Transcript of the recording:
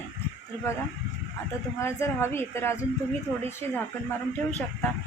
तर बघा, आता तुम्हाला जर हवी तर अजून तुम्ही थोडीशी झाकण मारून ठेवू शकता.